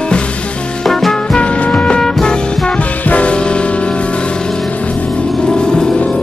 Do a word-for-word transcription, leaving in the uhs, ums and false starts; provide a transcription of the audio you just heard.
(no speech)